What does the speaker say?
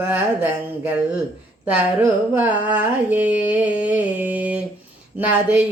பதங்கள் தருவாயே. நதி.